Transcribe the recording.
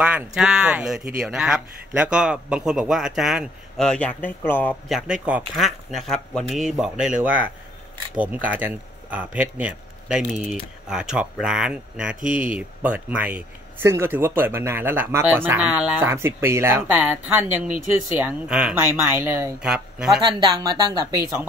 บ้านทุกคนเลยทีเดียวนะครับ แล้วก็บางคนบอกว่าอาจารย์อยากได้กรอบอยากได้กรอบพระนะครับ วันนี้บอกได้เลยว่า ผมกับอาจารย์เพชรเนี่ยได้มีช็อปร้านนะที่เปิดใหม่ ซึ่งก็ถือว่าเปิดมานานแล้วล่ะมากกว่า30 ปีแล้ว ตั้งแต่ท่านยังมีชื่อเสียงใหม่ๆเลย ครับ เพราะท่านดังมาตั้งแต่ปี